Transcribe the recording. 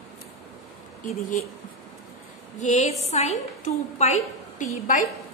இது a sin 2 pi t by.